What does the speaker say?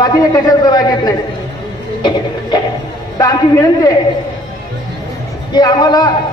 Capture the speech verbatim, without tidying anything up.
बाकीचे कशाच सहभाग घेत नाही. तर आमची विनंती आहे की आम्हाला.